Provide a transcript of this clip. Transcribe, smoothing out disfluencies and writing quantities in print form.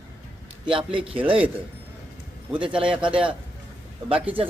ते आपले खेळं येतं. उद्या त्याला एखाद्या बाकीच्या.